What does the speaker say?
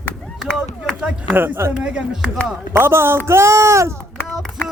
Çok götek kız istemeye gelmişik ha. Baba alkış. Ne yaptın?